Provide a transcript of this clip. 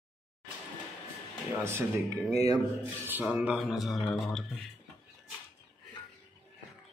यहाँ से देखेंगे अब शानदार नज़ारा है बाहर का।